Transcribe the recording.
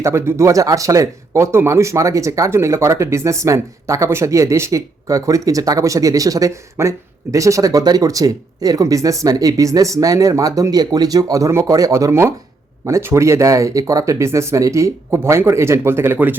তারপরে 2008 সালের কত মানুষ মারা গিয়েছে, কার জন্য? এগুলো করাপ্টেড বিজনেসম্যান টাকা পয়সা দিয়ে দেশকে খরিদ কিনছে, টাকা পয়সা দিয়ে দেশের সাথে, মানে দেশের সাথে গদ্দারি করছে, এরকম বিজনেসম্যান। এই বিজনেসম্যানের মাধ্যম দিয়ে কলিযুগ অধর্ম করে, অধর্ম মানে ছড়িয়ে দেয় এই করাপ্টেড বিজনেসম্যান। এটি খুব ভয়ঙ্কর এজেন্ট বলতে গেলে কলিযুগ।